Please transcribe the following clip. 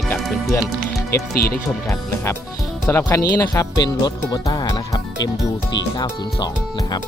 กับเพื่อนๆ FC ได้ชมกันนะครับสำหรับคันนี้นะครับเป็นรถคูโบต้านะครับ MU 4902นะครับ